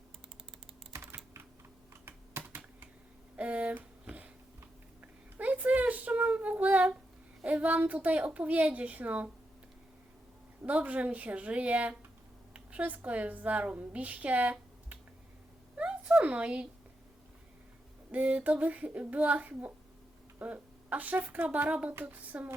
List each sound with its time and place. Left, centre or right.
0.9 s computer keyboard: right
2.0 s computer keyboard: right
3.3 s a sound: centre
5.4 s child singing: right
7.4 s a woman's voice: right
10.6 s a woman's voice: right
15.8 s a sound: centre
18.1 s a woman's voice: right